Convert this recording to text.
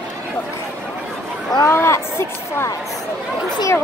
Look, we're all at Six Flags. You can see a